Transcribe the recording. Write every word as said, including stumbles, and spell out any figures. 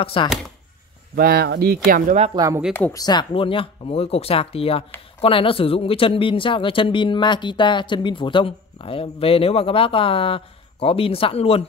Xài. Và đi kèm cho bác là một cái cục sạc luôn nhá. Một cái cục sạc thì con này nó sử dụng cái chân pin sao, cái chân pin Makita, chân pin phổ thông. Đấy, về nếu mà các bác có pin sẵn luôn.